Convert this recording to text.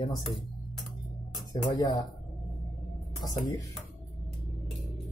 Ya no se vaya a salir.